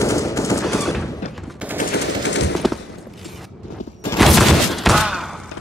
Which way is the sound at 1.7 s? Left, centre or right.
Left.